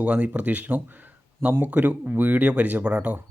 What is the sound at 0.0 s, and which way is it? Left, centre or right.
A man's voice, right.